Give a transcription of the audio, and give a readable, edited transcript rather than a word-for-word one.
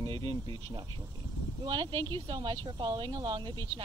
Canadian Beach National Team. We want to thank you so much for following along the Beach